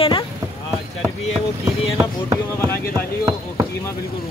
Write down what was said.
है ना? हाँ, चर्बी है वो कीरी है ना, बोटियों में बना के डाली हो, वो कीमा बिल्कुल।